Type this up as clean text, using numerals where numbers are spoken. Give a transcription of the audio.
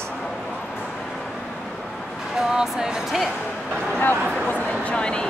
They'll ask over tip. Help if it wasn't in Chinese.